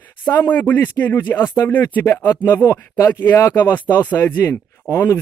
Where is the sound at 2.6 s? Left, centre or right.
Left.